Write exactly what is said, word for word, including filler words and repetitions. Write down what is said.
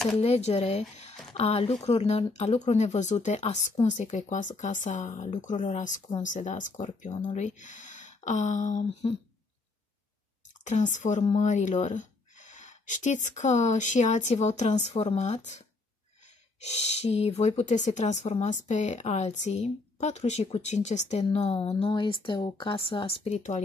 Înțelegere a lucrurilor, a lucrurilor nevăzute, ascunse, că e casa lucrurilor ascunse, da, Scorpionului, a transformărilor. Știți că și alții v-au transformat și voi puteți să-i transformați pe alții. patru și cu cinci este nouă. nouă este o casă a spiritualității.